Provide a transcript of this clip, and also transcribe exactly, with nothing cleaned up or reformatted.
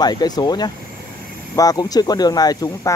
bảy cây số nhé. Và cũng trên con đường này chúng ta.